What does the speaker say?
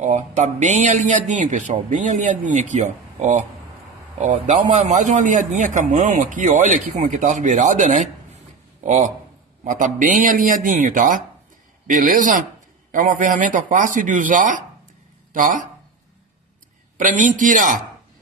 Ó, tá bem alinhadinho, pessoal, bem alinhadinho aqui, ó. Ó, ó, dá mais uma alinhadinha com a mão aqui, olha aqui como é que tá as beiradas, né? Ó, mas tá bem alinhadinho, tá? Beleza? É uma ferramenta fácil de usar, tá? Pra mim tirar.